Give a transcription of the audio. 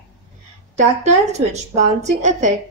Tactile switch bouncing effect.